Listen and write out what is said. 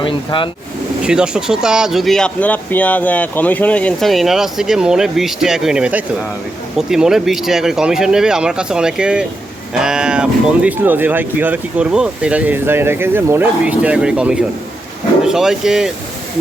আমিন খান। সেই দর্শক শ্রোতা, যদি আপনারা পেঁয়াজ কমিশনে কিনছেন, এনারা থেকে মনে 20 টাকা করে নেবে, তাই তো? হ্যাঁ। প্রতি মনে 20 টাকা করে কমিশন নেবে। আমার কাছে অনেকে ফোন দিছিল যে ভাই কীভাবে কী করবো, তো এটা জানিয়ে রাখেন যে মনে 20 টাকা করে কমিশন। তো সবাইকে।